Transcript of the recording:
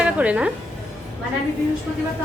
টাকা করে না? মানে আমি বৃহস্পতিবার।